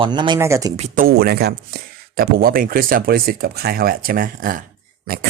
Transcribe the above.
ไม่น่าจะถึงพี่ตู้นะครับ แต่ผมว่าเป็นคริสเตียนโพลิซิชกับไคฮาวเวิร์ดใช่ไหม นะ